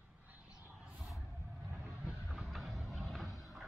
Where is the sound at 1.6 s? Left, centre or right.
Right.